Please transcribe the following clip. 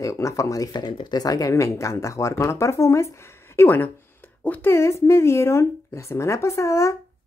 De una forma diferente. Ustedes saben que a mí me encanta jugar con los perfumes. Y bueno, ustedes me dieron la semana pasada.